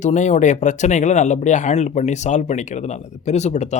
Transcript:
துணையோடைய பிரச்சனைகளை நல்லபடியாக ஹேண்டில் பண்ணி சால்வ் பண்ணிக்கிறது நல்லது. பெருசுபடுத்தாமல்.